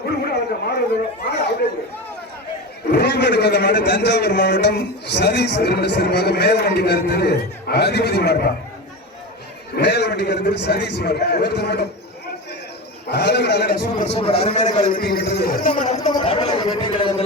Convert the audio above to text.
ரூபனுக்கு வந்த மாடு தஞ்சாவூர் மாவட்டம் சதீஷ் சிறப்பாக மேலவண்டி கருத்து அதிபதி மாடுப்பான். மேலவண்டி கருத்து சதீஷ் மாடு. ஒருத்தர் மட்டும். அழகு அழகு, சூப்பர் சூப்பர், அருமையான காலை வெற்றி பெற்றது. தமிழக வெற்றி கழக.